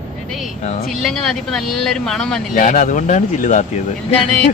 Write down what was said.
ചില്ലങ്ങ നദിപ്പോ നല്ലൊരു മണം വന്നില്ലേ? ഞാൻ അതുകൊണ്ടാണ് ചില്ല് താത്തിയത്. എന്താണ്?